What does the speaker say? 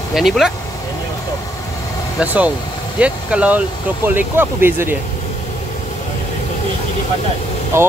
Yang ni pula? Yang ni lesong. Lesong. Dia kalau keropok lekor apa beza dia? Kalau yang lekor tu isi dia padat. Oh.